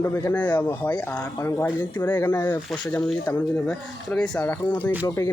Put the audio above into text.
এখানে হয় আর পালন করা হয়। দেখতে পারে এখানে পোস্টার যেমন দিয়েছে তেমন কিন্তু হবে। চলো গাইস, আর এখন মতো এই ব্লগটা।